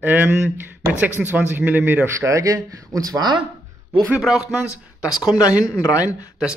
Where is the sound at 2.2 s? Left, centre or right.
Right.